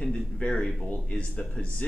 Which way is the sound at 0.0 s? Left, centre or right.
Centre.